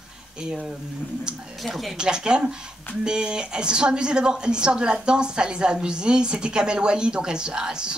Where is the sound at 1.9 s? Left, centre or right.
Centre.